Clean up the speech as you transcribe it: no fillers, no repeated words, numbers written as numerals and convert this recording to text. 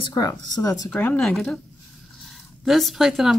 Growth, so that's a gram negative. This plate that I'm